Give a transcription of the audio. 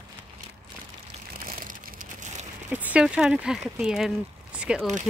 It's still trying to peck at the Skittles.